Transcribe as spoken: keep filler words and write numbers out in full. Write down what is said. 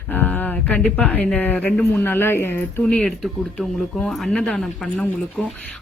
கண்டிப்பாக இந்த ரெண்டு மூணு நாளாக துணி எடுத்து கொடுத்தவங்களுக்கும் அன்னதானம் பண்ணவங்களுக்கும்.